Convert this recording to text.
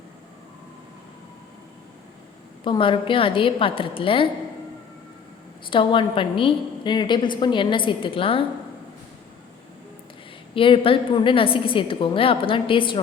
இப்போ மறுபடியும் அதே பாத்திரத்தில் ஸ்டவ் ஆன் பண்ணி 2 டேபிள் ஸ்பூன் எண்ணெய் சேர்த்துக்கலாம். 7 பல் பூண்டு நசுக்கி சேர்த்துக்கோங்க, அப்போ தான் டேஸ்ட்.